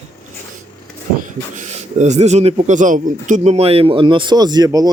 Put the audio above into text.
Знизу не показав. Тут ми маємо насос, є балон.